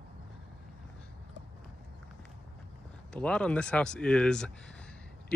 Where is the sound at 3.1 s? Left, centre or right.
Centre.